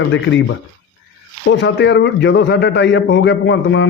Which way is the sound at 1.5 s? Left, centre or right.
Left.